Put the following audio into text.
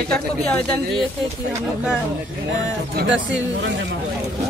Collector को भी आवेदन दिए थे कि हम लोग का तहसील।